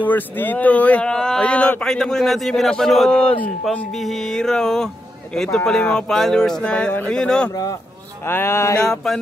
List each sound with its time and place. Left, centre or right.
0.0 s speech: left
8.3 s mantra: left
8.7 s mantra: centre